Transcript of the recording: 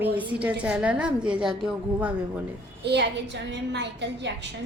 এসিটা চালালাম যে যাকে ও ঘুমাবে বলে। এই আগের জন্মে মাইকেল জ্যাকসন।